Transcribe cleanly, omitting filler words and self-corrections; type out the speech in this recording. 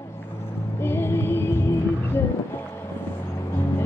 In each of us.